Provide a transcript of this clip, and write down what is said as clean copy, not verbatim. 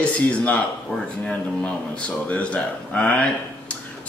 AC is not working at the moment, so there's that. All right.